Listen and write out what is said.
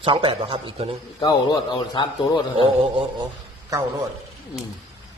28บ่ครับ อีกตัวหนึง เก้ารวดเอาสามตัวรวด โอ้โอ้โอ้โอ้เก้าโลด อืม